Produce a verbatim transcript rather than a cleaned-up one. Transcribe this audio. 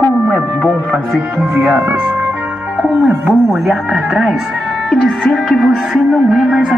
Como é bom fazer quinze anos. Como é bom olhar para trás e dizer que você não é mais